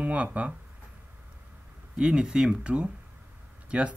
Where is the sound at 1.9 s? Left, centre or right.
Centre.